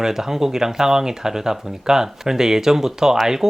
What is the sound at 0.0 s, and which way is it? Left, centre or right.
Speech, centre.